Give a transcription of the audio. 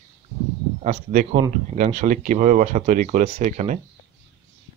আজকে দেখুন গাংশালিক কিভাবে বাসা তৈরি করেছে এখানে।